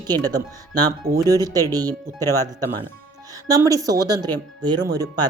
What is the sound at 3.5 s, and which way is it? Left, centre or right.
A woman's voice, centre.